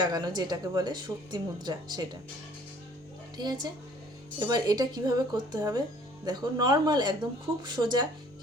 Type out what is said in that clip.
লাগানো, যেটাকে বলে শক্তি মুদ্রা, সেটা। ঠিক আছে? এবার এটা কিভাবে করতে হবে দেখো, নর্মাল একদম খুব সোজা।